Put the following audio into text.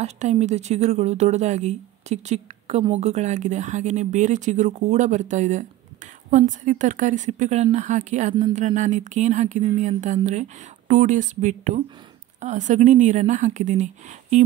Last time ಇದು ಚಿಗುರುಗಳು ದೊಡ್ಡದಾಗಿ ಚಿಕ್ಕ ಚಿಕ್ಕ ಮೊಗ್ಗುಗಳಾಗಿದೆ. ಹಾಗೆಯೇ ಬೇರೆ ಚಿಗುರು ಕೂಡ ಬರ್ತಾ ಇದೆ. ಒಂದ್ಸರಿ ತರಕಾರಿ ಸಿಪ್ಪೆಗಳನ್ನು ಹಾಕಿ ಆದ ನಂತರ ನಾನು ಇದಕ್ಕೆ ಏನು ಹಾಕಿದ್ದೀನಿ ಅಂತ ಅಂದರೆ 2 ಡೇಸ್ ಬಿಟ್ಟು ಸಗಣಿ ನೀರನ್ನು ಹಾಕಿದ್ದೀನಿ. ಈ